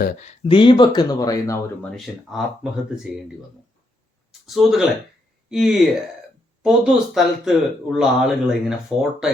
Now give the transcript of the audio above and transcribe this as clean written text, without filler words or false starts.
ദീപക് എന്ന് പറയുന്ന ഒരു മനുഷ്യൻ ആത്മഹത്യ ചെയ്യേണ്ടി വന്നു. സുഹൃത്തുക്കളെ, ഈ പൊതു സ്ഥലത്ത് ഉള്ള ആളുകളെ ഇങ്ങനെ ഫോട്ടോ